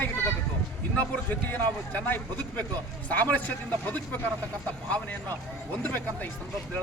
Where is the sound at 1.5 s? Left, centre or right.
Left.